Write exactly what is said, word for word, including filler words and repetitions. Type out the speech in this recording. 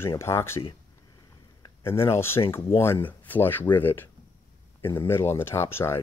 Epoxy, and then I'll sink one flush rivet in the middle on the top side.